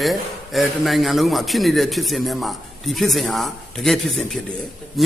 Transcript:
အဲတနိုင်ငံလုံးမှာဖြစ်နေတဲ့ဖြစ်စဉ်ထဲမှာဒီဖြစ်စဉ်ဟာတကယ်ဖြစ်စဉ်ဖြစ်တယ်။